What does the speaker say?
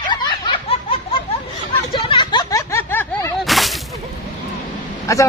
Aja.